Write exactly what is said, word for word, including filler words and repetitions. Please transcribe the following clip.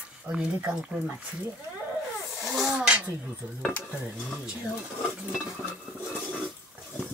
哦，你刚过嘛去了，这就做路，这里。